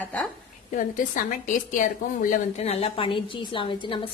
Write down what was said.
இது வந்துட்டு செம்ம டேஸ்டியாக இருக்கும். உள்ளே வந்துட்டு நல்லா பன்னீர் சீஸ்லாம் வச்சு நம்ம.